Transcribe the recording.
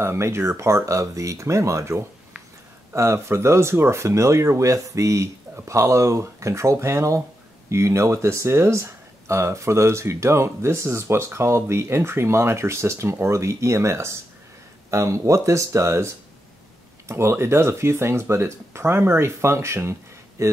Major part of the command module. For those who are familiar with the Apollo control panel, you know what this is. For those who don't, this is what's called the Entry Monitor System, or the EMS. What this does, well, it does a few things, but its primary function is